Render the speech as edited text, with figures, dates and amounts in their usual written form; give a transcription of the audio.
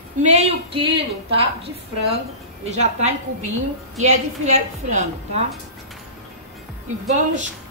Meio quilo, tá? De frango, ele já tá em cubinho e é de filé de frango, tá? E vamos